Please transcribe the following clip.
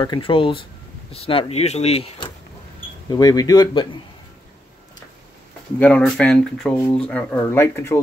Our controls. It's not usually the way we do it, but we've got all our fan controls, our light controls.